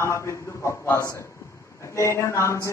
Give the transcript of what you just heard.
આપી દીધું પક્વાશય, એટલે એનું નામ છે.